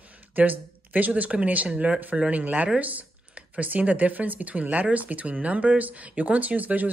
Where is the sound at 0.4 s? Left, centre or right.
Right.